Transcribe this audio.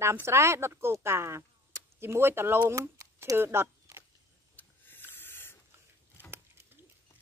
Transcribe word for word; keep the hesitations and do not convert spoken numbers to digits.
ដើមស្រែដុតគោកាជាមួយដលងឈើដុត។